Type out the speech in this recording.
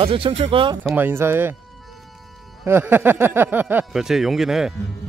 같이 춤출 거야? 상마 인사해. 그렇지, 용기내.